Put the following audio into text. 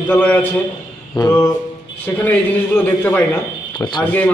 বিদ্যালয় আছে, তো সেখানে এই জিনিসগুলো দেখতে পাই না। আজকে।